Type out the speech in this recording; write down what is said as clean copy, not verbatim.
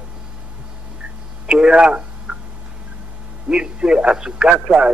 Que era irse a su casa.